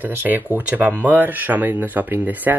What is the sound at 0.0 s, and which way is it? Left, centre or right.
Speech, right.